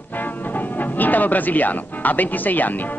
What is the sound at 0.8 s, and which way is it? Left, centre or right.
Speech, left.